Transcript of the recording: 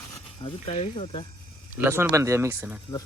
अजून काय होता? लसूण पण त्याच्या मिक्स ना. लसूण.